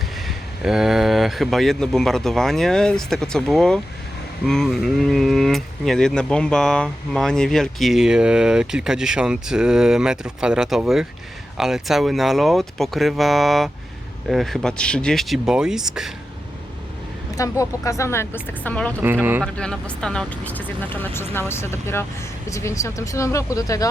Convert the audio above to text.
Chyba jedno bombardowanie, z tego co było. Nie, jedna bomba ma niewielki, kilkadziesiąt metrów kwadratowych, ale cały nalot pokrywa chyba 30 boisk. Tam było pokazane jakby z tych samolotów, które bombardują, no bo Stany oczywiście Zjednoczone przyznały się dopiero w 1997 roku do tego.